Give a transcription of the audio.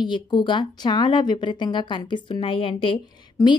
ఎక్కువగా చాలా విపరీతంగా కనిపిస్తున్నాయి అంటే మీ